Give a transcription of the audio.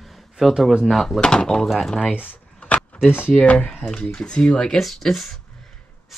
Filter was not looking all that nice. This year, as you can see, like it's